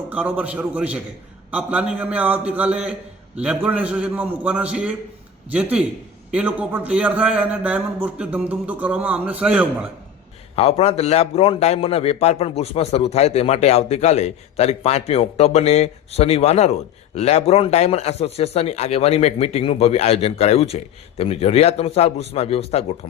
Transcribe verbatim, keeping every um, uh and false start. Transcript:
કારોબાર શરૂ કરી શકે. આ પ્લાનિંગ અમે આવતીકાલે લેબગ્રોન એસોસિએશનમાં મૂકવાના છીએ, જેથી એ લોકો પણ તૈયાર થાય અને ડાયમંડ બુર્સને ધમધમતું કરવામાં અમને સહયોગ મળે. આ ઉપરાંત લેબગ્રોન ડાયમંડના વેપાર પણ બુર્સમાં શરૂ થાય તે માટે આવતીકાલે તારીખ પાંચમી ઓક્ટોબરને શનિવારના રોજ લેબગ્રોન ડાયમંડ એસોસિએશનની આગેવાનીમાં એક મિટિંગનું ભવ્ય આયોજન કરાયું છે. તેમની જરૂરિયાત અનુસાર બુર્સમાં વ્યવસ્થા ગોઠવવામાં.